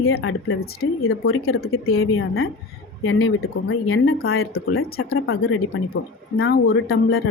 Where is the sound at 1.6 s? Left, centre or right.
Left.